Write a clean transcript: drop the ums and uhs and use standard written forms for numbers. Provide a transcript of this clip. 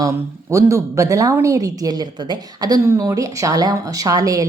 ಒಂದು ಬದಲಾವಣೆಯ ರೀತಿಯಲ್ಲಿರ್ತದೆ. ಅದನ್ನು ನೋಡಿ ಶಾಲೆಯಲ್ಲಿ.